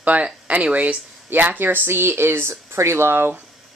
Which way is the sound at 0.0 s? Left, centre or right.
Right.